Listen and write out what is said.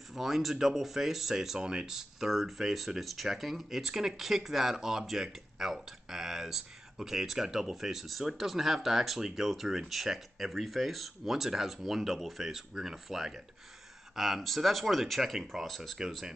Finds a double face, say it's on its third face that it's checking, it's going to kick that object out as, okay, it's got double faces. So it doesn't have to actually go through and check every face. Once it has one double face, we're going to flag it. So that's where the checking process goes in.